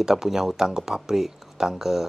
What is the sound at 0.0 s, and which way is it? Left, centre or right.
Speech, centre.